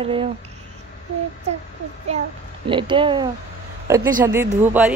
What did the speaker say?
रहे हो? लेटे हुए हो। और इतनी शादी धूप आ रही।